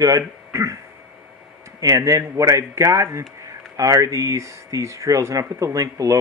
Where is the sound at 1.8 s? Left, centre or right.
Right.